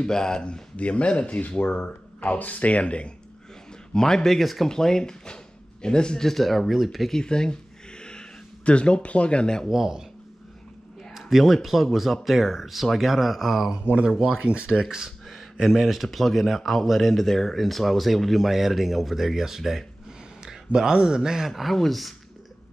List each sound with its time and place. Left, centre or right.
0.0 s speech: centre
3.9 s speech: centre
4.4 s speech: centre
4.6 s speech: centre
6.2 s speech: centre
7.1 s speech: centre
8.0 s a sound: left
9.7 s speech: centre
11.1 s speech: centre
14.4 s speech: right
14.8 s speech: centre
15.0 s speech: centre
21.5 s speech: centre